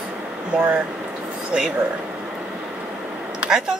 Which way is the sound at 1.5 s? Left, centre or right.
Centre.